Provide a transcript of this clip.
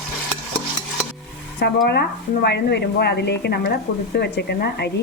സബോള ഒന്ന് വഴന്നു വരുമ്പോൾ അതിലേക്ക് നമ്മൾ കുതിർത്ത് വെച്ചേക്കുന്ന അരി.